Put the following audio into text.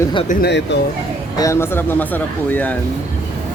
Natin na ito. Ayan, masarap na masarap po yan.